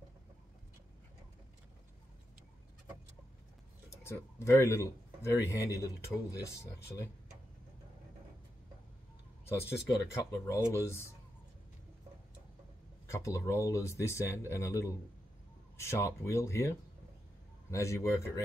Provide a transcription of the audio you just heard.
It's a very handy little tool, this actually. So it's just got a couple of rollers this end, and a little sharp wheel here. And as you work it